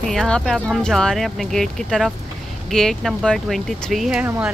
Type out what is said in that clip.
यहाँ पे अब हम जा रहे हैं अपने गेट की तरफ। गेट नंबर 23 है हमारा।